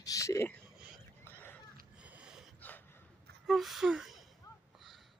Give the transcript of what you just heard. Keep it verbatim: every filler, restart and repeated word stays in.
Schön.